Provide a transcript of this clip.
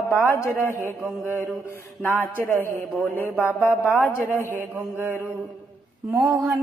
बाज रहे घुंघरू, नाच रहे भोले बाबा बाज रहे घुंघरू। मोहन।